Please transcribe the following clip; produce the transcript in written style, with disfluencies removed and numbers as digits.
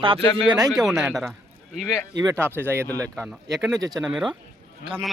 Top size ఇవేనా, ఇంకా ఉన్నాయంటారా? ఇవే. ఇవే టాప్ సైజ్ ఎద్దులు లెక్కను. ఎక్కడి నుంచి వచ్చారా మీరు?